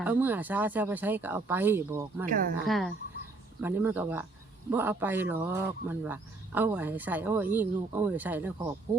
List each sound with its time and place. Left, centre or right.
0.0 s speech: centre
2.2 s speech: right
2.6 s speech: centre